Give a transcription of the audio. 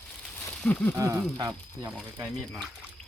ครับพยายามออกไกลๆมีดหน่อย